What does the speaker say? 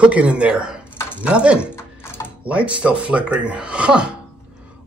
Cooking in there? Nothing. Light's still flickering. Huh.